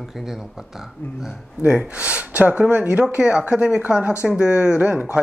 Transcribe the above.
굉장히 높았다. 네. 네. 자, 그러면 이렇게 아카데믹한 학생들은 과연